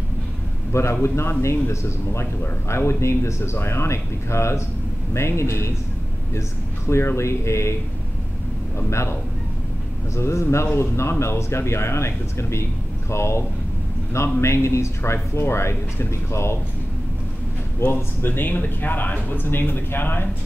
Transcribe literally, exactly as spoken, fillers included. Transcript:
But I would not name this as molecular. I would name this as ionic because manganese is clearly a, a metal. And so this is a metal with a non-metal. It's gotta be ionic. It's gonna be called not manganese trifluoride. It's gonna be called, well, it's the name of the cation. What's the name of the cation?